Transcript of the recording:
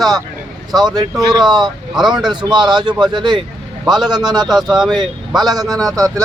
1800 ಅರೌಂಡಲ್ಲಿ ಸುಮಾರು ಆಜುಬಾಜಲ್ಲಿ ಬಾಲಗಂಗಾನಾಥ ಸ್ವಾಮಿ, ಬಾಲಗಂಗಾನಾಥ.